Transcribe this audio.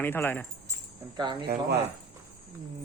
นี่เท่าไหร่นะ มันกลางนี่ แพงกว่า